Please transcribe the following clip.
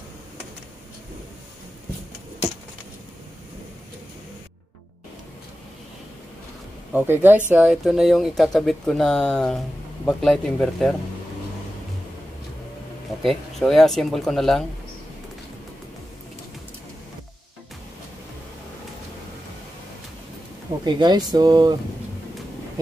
Okay guys, ito na yung ikakabit ko na backlight inverter. Okay, so i-assemble ko na lang. Okay guys, so